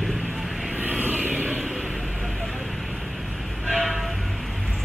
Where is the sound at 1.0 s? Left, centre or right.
Right.